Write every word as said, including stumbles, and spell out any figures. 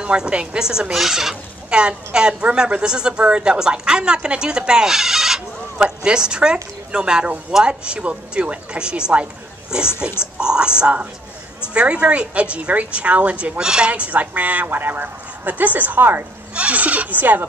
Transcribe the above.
More thing. This is amazing. And, and remember, this is the bird that was like, I'm not gonna do the bang. But this trick, no matter what, she will do it 'cause she's like, this thing's awesome. It's very, very edgy, very challenging. Where the bang, she's like, meh, whatever. But this is hard. You see, you see I have a